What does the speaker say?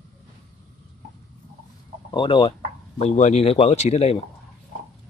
Ô đâu rồi? Mình vừa nhìn thấy quả ớt chín ở đây mà.